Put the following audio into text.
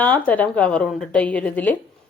തരം കവറും ഉണ്ട് കേട്ടോ ഈ ഒരു ഇതിൽ.